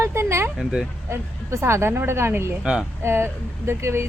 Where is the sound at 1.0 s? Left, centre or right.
Right.